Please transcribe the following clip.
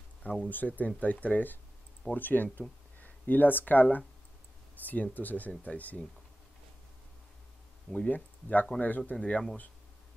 a un 73% y la escala 165. Muy bien, ya con eso tendríamos.